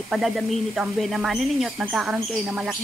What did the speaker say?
Padadamihin nito ang buena mano ninyo at magkakaroon kayo ng malaking